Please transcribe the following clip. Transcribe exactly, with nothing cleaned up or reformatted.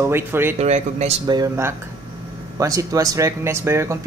So wait for it to recognize by your Mac. Once it was recognized by your computer,